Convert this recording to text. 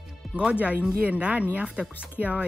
Ngoja aingie ndani after kusikia.